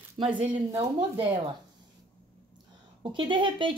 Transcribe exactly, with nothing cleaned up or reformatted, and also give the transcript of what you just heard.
Mas ele não modela. O que de repente